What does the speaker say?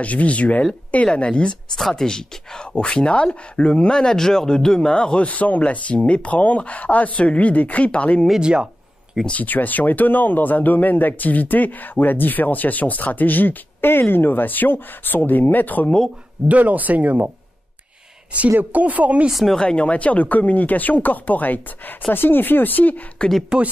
Visuel et l'analyse stratégique. Au final, le manager de demain ressemble à s'y méprendre à celui décrit par les médias. Une situation étonnante dans un domaine d'activité où la différenciation stratégique et l'innovation sont des maîtres mots de l'enseignement. Si le conformisme règne en matière de communication corporate, cela signifie aussi que des